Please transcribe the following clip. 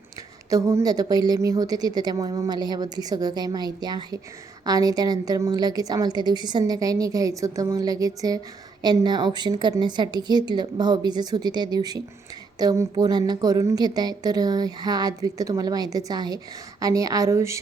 तर होऊन जातं. पहिले मी होते तिथं, त्यामुळे मग मला ह्याबद्दल सगळं काही माहिती आहे. आणि त्यानंतर मग लगेच आम्हाला त्या दिवशी संध्याकाळी निघायचं होतं. मग लगेच यांना औक्षण करण्यासाठी घेतलं. भाऊबीजच होती त्या दिवशी, तर मग पोरांना करून घेत आहे. तर हा आद्विक तर तुम्हाला माहीतच आहे आणि आरुष.